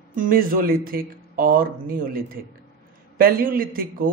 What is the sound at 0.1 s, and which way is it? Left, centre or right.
Speech, right.